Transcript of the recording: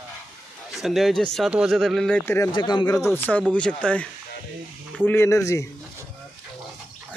संध्याकाळचे 7 वाजत आलेले आहेत, तरी आमच्या कामगारांचा उत्साह बघू शकताय, फुल एनर्जी.